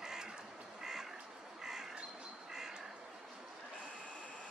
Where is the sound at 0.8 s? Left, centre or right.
Centre.